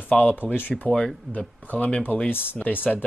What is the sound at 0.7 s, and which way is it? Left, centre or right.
Speech, left.